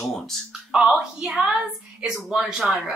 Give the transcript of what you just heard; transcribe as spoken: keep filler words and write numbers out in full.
Don't. All he has is one genre.